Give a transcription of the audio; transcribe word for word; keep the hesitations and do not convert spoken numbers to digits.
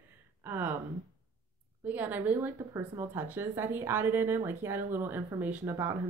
Um, but yeah, and I really like the personal touches that he added in it. Like he added a little information about him.